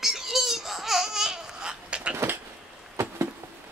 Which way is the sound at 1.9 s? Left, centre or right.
Right.